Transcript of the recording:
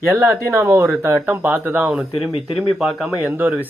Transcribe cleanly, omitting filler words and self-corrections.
எல்லாத்தையும் நாம ஒரு கட்டம் பார்த்து தான் ஆகணும். திரும்பி திரும்பி பார்க்காம எந்த ஒரு